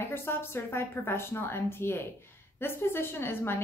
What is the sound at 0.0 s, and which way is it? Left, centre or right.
A woman's voice, left.